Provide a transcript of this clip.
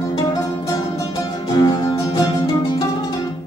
(no speech)